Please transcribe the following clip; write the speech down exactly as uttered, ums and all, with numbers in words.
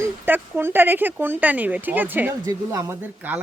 তা কোনটা রেখে কোনটা নেবে, ঠিক আছে? অরিজিনাল যেগুলো আমাদের কালার।